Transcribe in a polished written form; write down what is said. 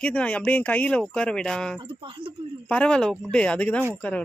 கீர்த்தனா அப்படியே என் கையில் உட்கார விடா. அது பறந்து போயிடும். பரவாயில்ல விடு, அதுக்கு தான் உட்கார.